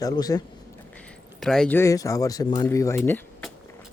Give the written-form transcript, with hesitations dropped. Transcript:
ચાલુ છે. ટ્રાય જોઈએ આ વર્ષે માંડવી વાઈને.